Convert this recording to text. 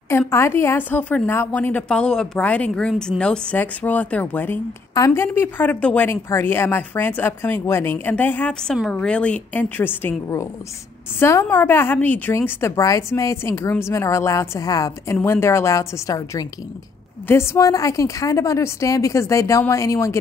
Am I the asshole for not wanting to follow a bride and groom's no sex rule at their wedding? I'm going to be part of the wedding party at my friend's upcoming wedding, and they have some really interesting rules. Some are about how many drinks the bridesmaids and groomsmen are allowed to have and when they're allowed to start drinking. This one I can kind of understand because they don't want anyone getting